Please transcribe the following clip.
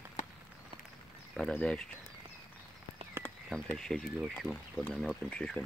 Pada deszcz. Tam też siedzi gościu pod namiotem, przyszłem.